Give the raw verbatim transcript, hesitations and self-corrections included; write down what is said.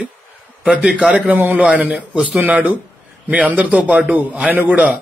ప్రతి కార్యక్రమంలో ఆయన వస్తున్నాడు. మీ అందరితో పాటు ఆయన కూడా.